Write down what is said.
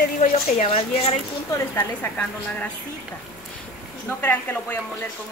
Digo yo que ya va a llegar el punto de estarle sacando la grasita. No crean que lo voy a moler con